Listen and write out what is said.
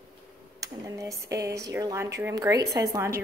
And then this is your laundry room. Great size laundry